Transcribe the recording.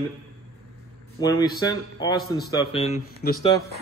When we sent Austin stuff in, the stuff